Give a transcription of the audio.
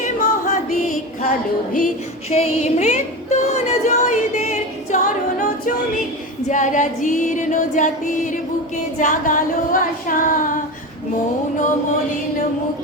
মহাদীক্ষা লোভী সেই মৃত্যুঞ্জয়ীদের চরণ চুমি, যারা জীর্ণ জাতির বুকে জাগালো আশা, মৌন মলিন মুখে।